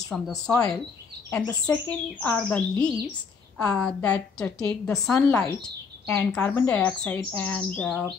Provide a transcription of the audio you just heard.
From the soil, and the second are the leaves that take the sunlight and carbon dioxide and